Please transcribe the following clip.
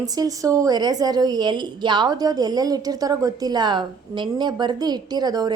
Pencils, eraser ಯಾವ್ದ್ಯಾವ್ದು ಎಲ್ಲೆಲ್ಲಿ ಇಟ್ಟಿರ್ತಾರೋ ಗೊತ್ತಿಲ್ಲ. ನಿನ್ನೆ ಬರೆದು ಇಟ್ಟಿರೋದು ಅವ್ರು.